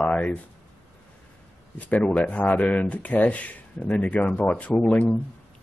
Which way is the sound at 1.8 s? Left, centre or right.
Centre.